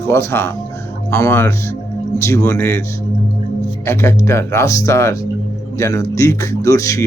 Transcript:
কথা আমার জীবনের এক একটা রাস্তার যেন দিকদর্শী।